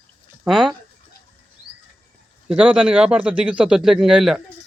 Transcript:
ఇక్కడ దాన్ని కాపాడుతా, దిగుతా తొట్లేక ఇంకా.